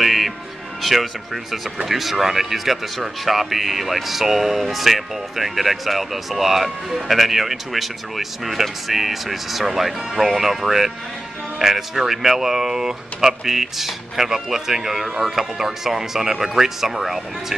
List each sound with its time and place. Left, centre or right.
0.0 s music: centre
0.8 s speech: centre